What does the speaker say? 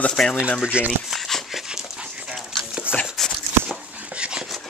Another family member, Janie.